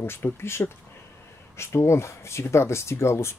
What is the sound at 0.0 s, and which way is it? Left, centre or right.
Speech, left.